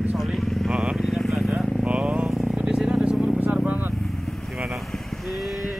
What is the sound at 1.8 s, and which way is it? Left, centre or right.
Vehicle, centre.